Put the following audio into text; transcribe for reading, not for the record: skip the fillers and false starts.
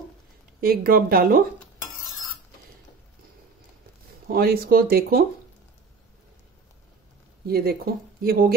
एक ड्रॉप डालो और इसको देखो, ये देखो, ये हो गया।